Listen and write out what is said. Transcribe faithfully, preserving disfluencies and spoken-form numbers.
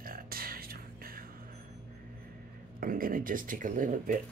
That, I don't know. I'm gonna just take a little bit.